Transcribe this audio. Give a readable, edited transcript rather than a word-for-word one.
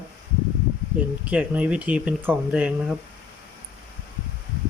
เป็นแจกในวิธีเป็นกล่องแดงนะครับ